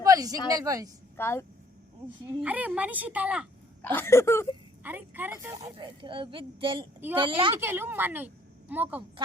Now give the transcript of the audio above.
Police, signal police. కాదు. అరే మనిషి తల. అరే కరెక్ట్. తెల్ల. ఎంటికలు మన ముఖం.